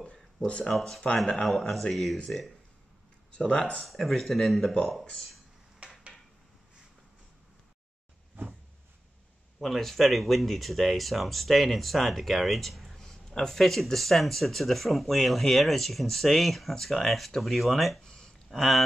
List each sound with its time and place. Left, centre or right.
0.0 s a sound: left
0.7 s speech: centre
3.3 s speech: left
3.8 s speech: centre
5.8 s dishes: right
9.6 s speech: centre
12.9 s speech: centre
18.0 s a sound: centre